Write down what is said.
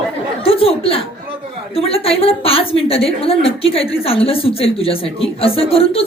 तो झोपला. तो म्हटलं, ताई, मला 5 मिनिटं दे, मला नक्की काहीतरी चांगलं सुचेल तुझ्यासाठी. असं करून तो.